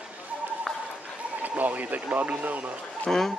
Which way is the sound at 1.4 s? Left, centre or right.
Right.